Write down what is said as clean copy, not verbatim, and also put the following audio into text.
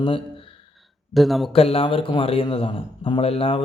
ഇത് നമുക്കെല്ലാവർക്കും അറിയുന്നതാണ്. നമ്മളെല്ലാവരും.